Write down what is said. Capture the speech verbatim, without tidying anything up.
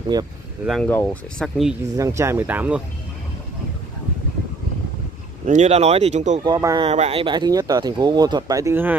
Nghiệp răng gầu sẽ sắc như răng chai mười tám luôn. Như đã nói thì chúng tôi có ba bãi, bãi thứ nhất ở thành phố Buôn Thuột, bãi thứ hai.